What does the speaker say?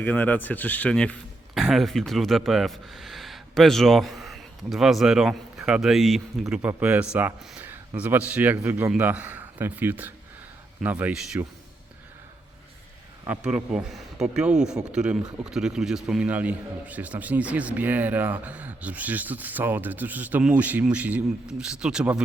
Generacja, czyszczenie filtrów DPF. Peugeot 2.0 HDI, grupa PSA. Zobaczcie, jak wygląda ten filtr na wejściu. A propos popiołów, o których ludzie wspominali, że przecież tam się nic nie zbiera, że przecież to co, to przecież to musi, przecież to trzeba.